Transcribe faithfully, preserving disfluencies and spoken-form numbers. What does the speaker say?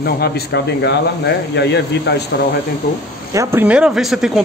Não rabiscar a bengala, né? E aí evita estourar o retentor. É a primeira vez que você tem contato.